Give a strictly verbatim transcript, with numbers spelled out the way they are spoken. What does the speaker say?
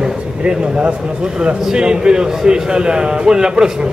Si querés nos la das a nosotros, la Sí, pero sí, ya la... Bueno, la próxima.